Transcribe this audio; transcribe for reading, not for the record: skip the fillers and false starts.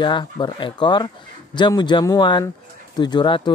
per ekor, jamu-jamuan 700.